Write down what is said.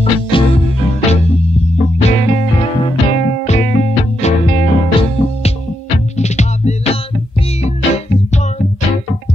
Babylon, feel this one.